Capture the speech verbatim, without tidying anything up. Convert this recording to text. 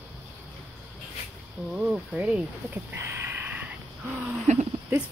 Ooh, pretty. Look at that. This